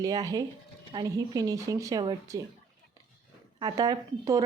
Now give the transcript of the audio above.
आहे आणि ही फिनिशिंग शेवटची. आता तोरण.